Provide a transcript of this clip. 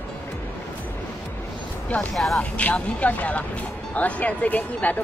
吊起来了，两瓶吊起来了。好了，现在这根100多。